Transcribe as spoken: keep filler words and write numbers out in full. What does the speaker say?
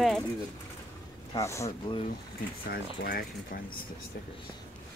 Red. Do the top part blue, paint sides black, and find the st- stickers.